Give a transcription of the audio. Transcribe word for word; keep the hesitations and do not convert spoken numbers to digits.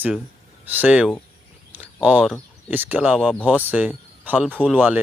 सेब और इसके अलावा बहुत से फल फूल वाले।